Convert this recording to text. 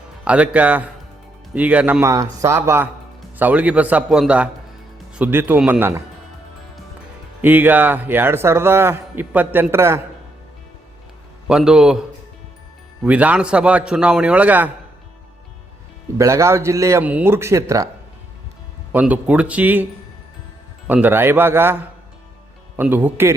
ಅದಕ್ಕೆ ಈಗ ನಮ್ಮ ಸಾಬ ಸಾವಳಗಿ ಬಸಪ್ಪ ಒಂದ ಸುದ್ದಿ ತೊಗೊಂಬಂದಾನ. ಈಗ 2028ರ ಒಂದು ವಿಧಾನಸಭಾ ಚುನಾವಣೆಯೊಳಗೆ ಬೆಳಗಾವಿ ಜಿಲ್ಲೆಯ ಮೂರು ಕ್ಷೇತ್ರ, ಒಂದು ಕುಡಚಿ, ಒಂದು ರಾಯಬಾಗ, ಒಂದು ಹುಕ್ಕೇರಿ.